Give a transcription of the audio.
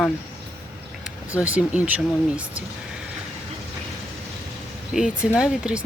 В зовсім іншому місці. І ціна відрізняється.